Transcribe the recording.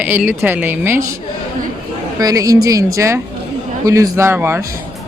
50 TL'ymiş. Böyle ince ince bluzlar var.